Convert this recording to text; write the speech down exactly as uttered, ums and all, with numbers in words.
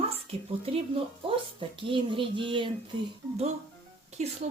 Маски потрібно ось такі інгредієнти. До кисло.